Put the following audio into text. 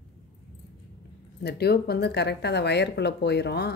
இந்த டியூப் வந்து கரெக்டாக அந்த வயருக்குள்ளே போயிடும்.